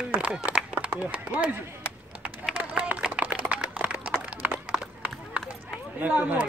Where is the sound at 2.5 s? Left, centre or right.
Right.